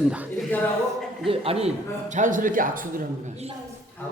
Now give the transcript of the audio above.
이렇게 하라고? 이제 아니 자연스럽게 악수들 한번 하시죠.